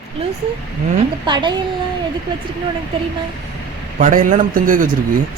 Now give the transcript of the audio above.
லூசு, அந்த படையெல்லாம் எதுக்கு வச்சிருக்குன்னு உனக்கு தெரியுமா? படையெல்லாம் நம்ம திங்க வச்சிருக்கு.